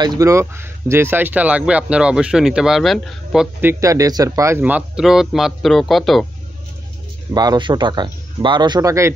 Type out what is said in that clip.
সাইজগুলো যে সাইজটা লাগবে আপনারা অবশ্যই নিতে পারবেন। প্রত্যেকটা ড্রেসের প্রাইস মাত্র মাত্র কত? 1200 টাকায়। 1200 টাকায়।